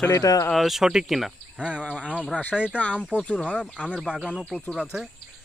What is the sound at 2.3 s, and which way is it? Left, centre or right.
Speech, left.